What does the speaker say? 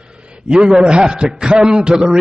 You're going to have to come to the